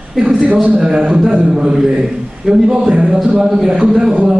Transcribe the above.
E queste cose me le aveva raccontate Romano Mileni, e ogni volta che andavo a trovarlo mi raccontava con una